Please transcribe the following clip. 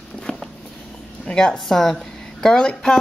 I got some garlic powder.